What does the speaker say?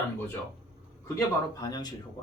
거죠. 그게 바로 반향실 효과.